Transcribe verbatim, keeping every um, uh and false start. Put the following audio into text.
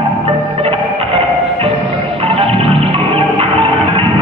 (no speech)